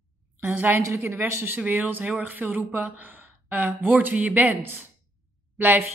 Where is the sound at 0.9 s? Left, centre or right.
Right.